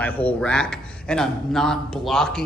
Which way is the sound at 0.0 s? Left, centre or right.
Centre.